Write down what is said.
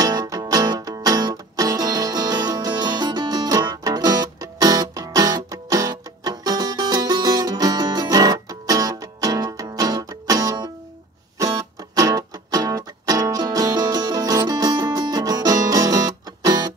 (no speech)